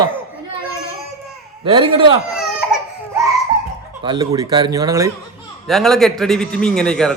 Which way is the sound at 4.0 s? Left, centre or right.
Centre.